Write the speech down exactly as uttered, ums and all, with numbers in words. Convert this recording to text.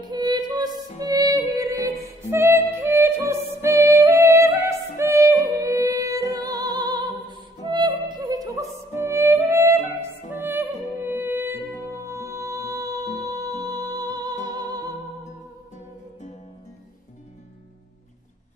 Finché tu spiri, finché tu spiri, spira, finché tu spiri, spira.